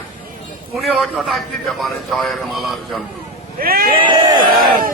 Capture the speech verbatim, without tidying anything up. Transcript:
উনি হয়তো ডাক দিতে পারে জয়ের মালার জন্য।